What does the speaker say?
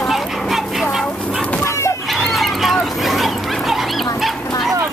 Come on, come on.